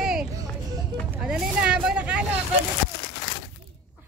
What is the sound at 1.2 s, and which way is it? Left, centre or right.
Speech, centre.